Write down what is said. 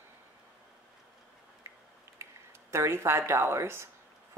$35.